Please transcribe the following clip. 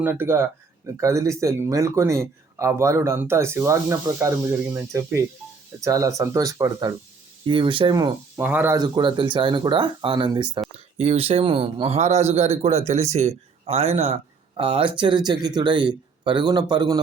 ఉన్నట్టుగా కదిలిస్తే మేల్కొని ఆ బాలుడు అంతా శివాజ్ఞ ప్రకారం జరిగిందని చెప్పి చాలా సంతోషపడతాడు. ఈ విషయము మహారాజు కూడా తెలిసి ఆయన కూడా ఆనందిస్తాడు. ఈ విషయము మహారాజు గారికి కూడా తెలిసి ఆయన ఆశ్చర్యచకితుడై పరుగున పరుగున.